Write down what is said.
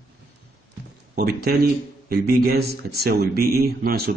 وبالتالي ال P gas هتساوي ال PE ناقص.